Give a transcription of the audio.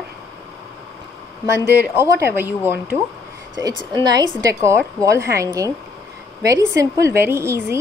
Mandir or whatever you want to. So it's a nice decor, wall hanging, very simple, very easy.